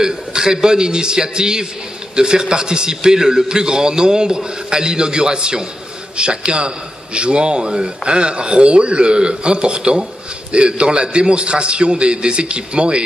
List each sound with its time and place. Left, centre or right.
0.0 s a man's voice: right